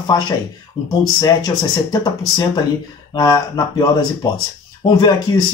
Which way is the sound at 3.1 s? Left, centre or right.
Centre.